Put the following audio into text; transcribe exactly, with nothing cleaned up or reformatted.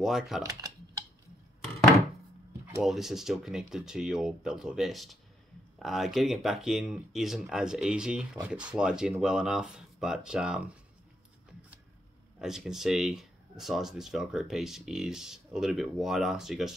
Wirecutter while this is still connected to your belt or vest. Uh, getting it back in isn't as easy, like it slides in well enough, but um, as you can see, the size of this Velcro piece is a little bit wider, so you got to